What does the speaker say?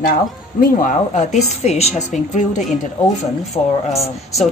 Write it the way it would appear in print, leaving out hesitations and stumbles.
Now, meanwhile, this fish has been grilled in the oven for so.